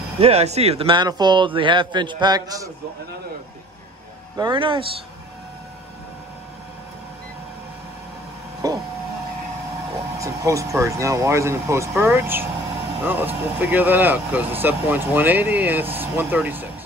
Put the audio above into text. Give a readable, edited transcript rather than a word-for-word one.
Yeah, I see the manifolds, the half-inch PEX. Another thing here. Yeah. Very nice. Cool. It's in post-purge now. Why is it in post-purge? Well, we'll figure that out because the set point's 180 and it's 136.